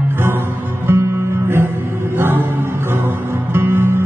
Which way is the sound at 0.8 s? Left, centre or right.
Right.